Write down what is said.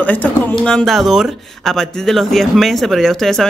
Esto es como un andador a partir de los 10 meses, pero ya ustedes saben.